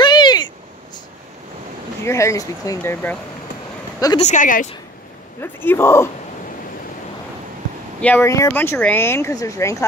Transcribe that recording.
Your hair needs to be cleaned there, bro. Look at the sky, guys. It looks evil. Yeah, we're near a bunch of rain because there's rain clouds.